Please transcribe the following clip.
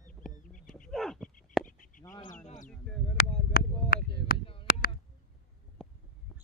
Well ball, well ball.